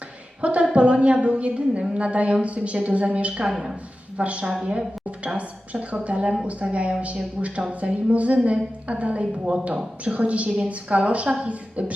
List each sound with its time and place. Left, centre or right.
0.4 s a woman's voice: right